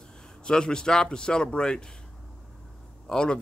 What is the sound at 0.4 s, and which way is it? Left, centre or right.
Speech, centre.